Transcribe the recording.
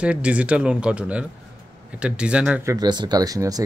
Digital loan কটনের একটা designer একটা ড্রেসের কালেকশন আছে।